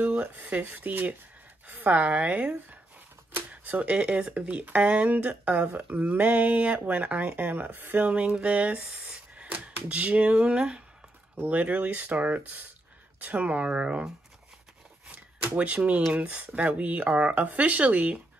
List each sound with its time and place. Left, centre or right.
0.0 s speech: right
8.1 s speech: right
11.4 s speech: right
15.0 s shuffling cards: right
16.1 s speech: right